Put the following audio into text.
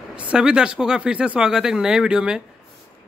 सभी दर्शकों का फिर से स्वागत है एक नए वीडियो में।